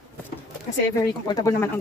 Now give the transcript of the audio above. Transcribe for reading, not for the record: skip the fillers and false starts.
Kasi very comfortable naman ang